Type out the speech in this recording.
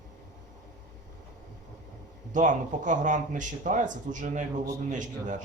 Да, ну поки грант не вважається, тут же enable в одинички держить.